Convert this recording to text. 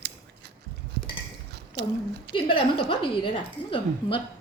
ต้มกินไปแล้วมันก็พอดีเลยล่ะมันก็หมด